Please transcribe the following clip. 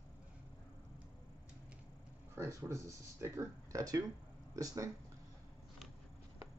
Christ, what is this? A sticker? Tattoo? This thing?